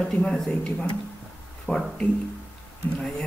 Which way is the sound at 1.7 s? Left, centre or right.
Centre.